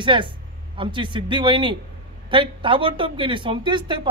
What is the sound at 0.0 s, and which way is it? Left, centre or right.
Speech, centre.